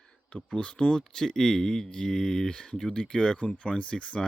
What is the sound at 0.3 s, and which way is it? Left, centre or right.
Speech, left.